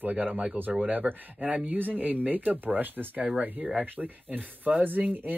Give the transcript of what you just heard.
I got at Michael's or whatever. And I'm using a makeup brush, this guy right here actually, and fuzzing in.